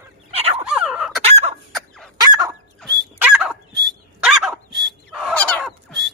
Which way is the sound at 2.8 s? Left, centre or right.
Centre.